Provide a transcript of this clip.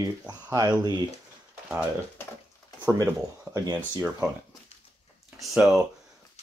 Highly formidable against your opponent. So.